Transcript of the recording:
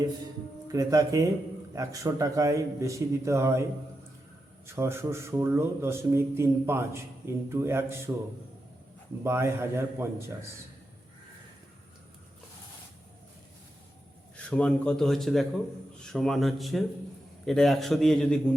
ক্রেতাকে 100 টাকায় বেশি দিতে হয়। 616.35 ইন্টু 100 বাই 1050 সমান কত হচ্ছে দেখো, সমান হচ্ছে এটা 100 দিয়ে যদি গুণ।